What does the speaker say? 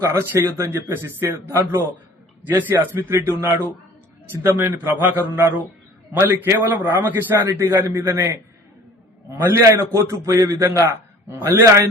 Arrest చేయొద్దని చెప్పేసి ఇస్తే దాంట్లో జేసీ అస్మిత్ రెడ్డి ఉన్నాడు, చింతమనేని ప్రభాకర్ ఉన్నారు. మళ్ళీ కేవలం రామకృష్ణారెడ్డి గారి మీదనే మళ్ళీ ఆయన కోర్టుకు పోయే విధంగా మళ్ళీ ఆయన.